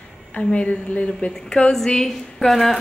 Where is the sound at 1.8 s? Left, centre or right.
Centre.